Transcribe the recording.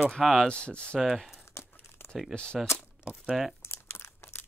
Has, let's take this off there.